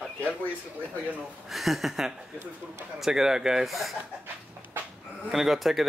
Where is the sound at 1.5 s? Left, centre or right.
Centre.